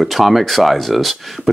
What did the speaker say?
Atomic sizes, but